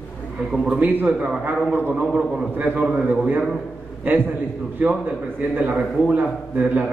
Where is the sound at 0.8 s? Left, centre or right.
Right.